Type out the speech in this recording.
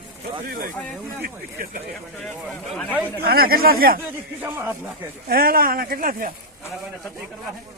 આના કેટલા થયા? એલા, આના કેટલા થયા?